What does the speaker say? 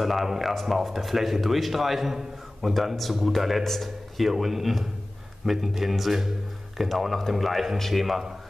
Leibung erstmal auf der Fläche durchstreichen und dann zu guter Letzt hier unten mit dem Pinsel genau nach dem gleichen Schema.